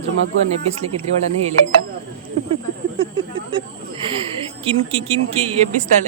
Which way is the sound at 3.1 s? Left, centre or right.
Centre.